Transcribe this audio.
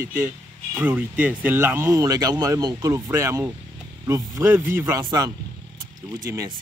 Était prioritaire, c'est l'amour, les gars. Vous m'avez manqué le vrai amour, le vrai vivre ensemble. Je vous dis merci.